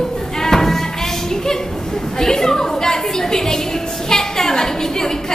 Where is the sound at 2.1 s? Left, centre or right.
Centre.